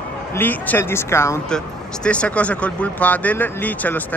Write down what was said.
Lì c'è il discount. Stessa cosa col Bullpadel, lì c'è lo stand.